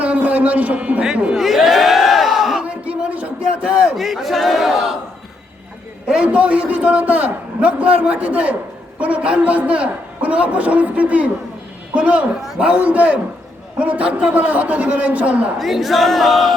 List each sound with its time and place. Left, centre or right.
0.0 s a sound: right
1.0 s speech: centre
1.4 s music: centre
2.6 s a sound: centre
3.9 s battle cry: centre
6.1 s a man's voice: centre
15.5 s battle cry: centre